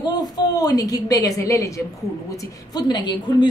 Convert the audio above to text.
Angikufuni, ngikubekezelele nje mkhulu, ukuthi futhi mina ngiye ngikhuluma.